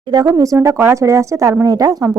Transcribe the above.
দেখো মিশ্রণটা কড়া ছেড়ে আসছে, তার মানে এটা সম্পূর্ণ।